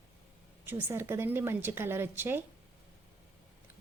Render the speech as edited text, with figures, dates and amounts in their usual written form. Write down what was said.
చూసారు కదండి, మంచి కలర్ వచ్చాయి.